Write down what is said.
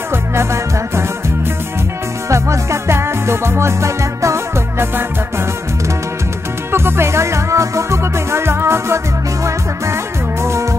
Con la banda familia. Vamos cantando, vamos bailando con la banda familia. Poco pero loco de mi Guasamayo.